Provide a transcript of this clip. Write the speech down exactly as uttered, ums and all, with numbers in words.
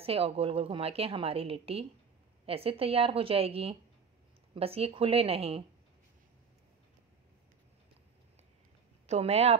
से और गोल गोल घुमा के हमारी लिट्टी ऐसे तैयार हो जाएगी। बस ये खुले नहीं। तो मैं आप।